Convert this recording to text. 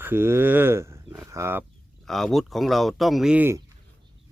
คือนะครับ อาวุธของเราต้องมี